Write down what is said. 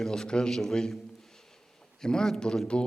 Він воскрес живий. І мають боротьбу.